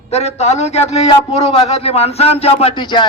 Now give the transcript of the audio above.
तरी तालुक्यातली या पूर्व भागातली माणसं आमच्या पाठीची.